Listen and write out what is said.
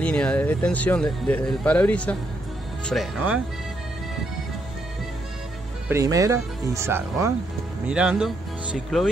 Línea de detención desde el parabrisas, freno, ¿eh? Primera y salgo, ¿eh? Mirando, ciclovía.